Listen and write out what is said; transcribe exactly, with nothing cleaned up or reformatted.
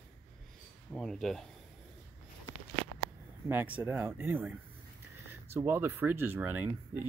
I wanted to max it out. Anyway, so while the fridge is running, it